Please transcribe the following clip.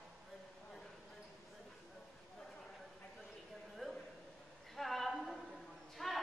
Come.